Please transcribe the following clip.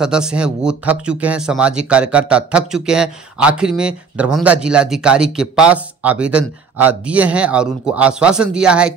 सदस्य हैं वो थक चुके हैं, सामाजिक कार्यकर्ता थक चुके हैं। आखिर में दरभंगा जिलाधिकारी के पास आवेदन दिए हैं और उनको आश्वासन दिया है।